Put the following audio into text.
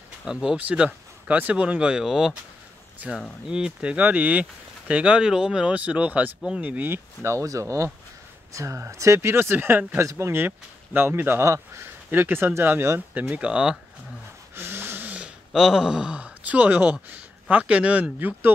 한번 봅시다. 같이 보는 거예요. 자, 이 대가리로 오면 올수록 가시뽕잎이 나오죠. 자, 제 비로 쓰면 가시뽕잎 나옵니다. 이렇게 선전하면 됩니까? 추워요. 밖에는 6도.